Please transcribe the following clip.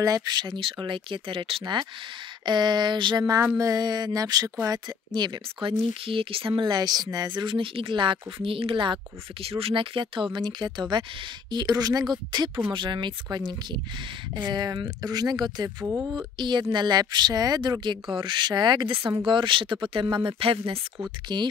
Lepsze niż olejki eteryczne, że mamy na przykład, nie wiem, składniki jakieś tam leśne, z różnych iglaków, nie iglaków, jakieś różne kwiatowe, niekwiatowe i różnego typu możemy mieć składniki. Różnego typu i jedne lepsze, drugie gorsze. Gdy są gorsze, to potem mamy pewne skutki.